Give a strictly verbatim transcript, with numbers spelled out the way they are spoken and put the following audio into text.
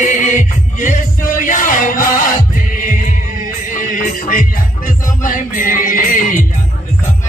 यीशु यावाते अंत समय में, अंत समय।